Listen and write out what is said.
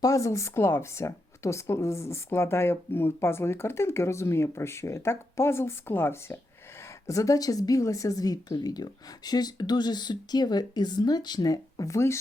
Пазл склався. Хто складає пазлові картинки, розуміє, про що я. Так, пазл склався. Задача збіглася з відповіддю. Щось дуже суттєве і значне вийшло.